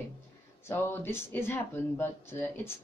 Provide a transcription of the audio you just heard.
So this is happened, but it's